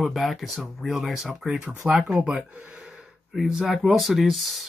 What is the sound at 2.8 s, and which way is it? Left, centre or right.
Gasp, centre.